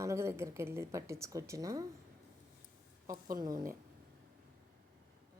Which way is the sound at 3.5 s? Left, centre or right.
Centre.